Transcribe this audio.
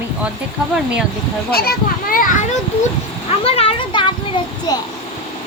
অর্ধেক খাবো আর মেয়ে অর্ধেক খাবে, বলো। দেখো আমার আরো দুধ, আমার আরো দাঁত বেরোচ্ছে।